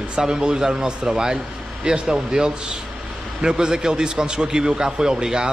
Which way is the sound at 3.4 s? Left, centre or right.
Centre.